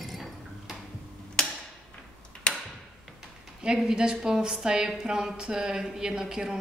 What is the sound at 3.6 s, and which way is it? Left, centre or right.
A woman's voice, centre.